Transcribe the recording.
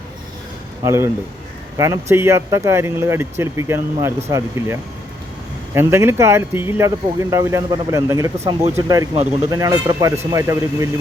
ആളുകളുണ്ട്. കാരണം ചെയ്യാത്ത കാര്യങ്ങൾ അടിച്ചേൽപ്പിക്കാനൊന്നും ആർക്കും സാധിക്കില്ല. എന്തെങ്കിലും കാര്യം തീയില്ലാതെ പുകയുണ്ടാവില്ല എന്ന് പറഞ്ഞ പോലെ എന്തെങ്കിലുമൊക്കെ സംഭവിച്ചിട്ടുണ്ടായിരിക്കും. അതുകൊണ്ട് തന്നെയാണ് ഇത്ര പരസ്യമായിട്ട് അവർ.